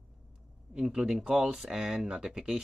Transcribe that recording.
including calls and notifications.